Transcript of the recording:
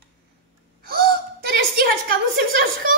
Oh, tady je stíhačka, musím se.